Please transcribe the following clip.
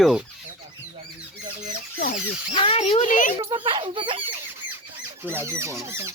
હા, રહ્યું લી. ઉપર.